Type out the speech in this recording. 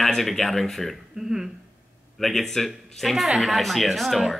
Magic the Gathering food. Like it's the same food I see at a store.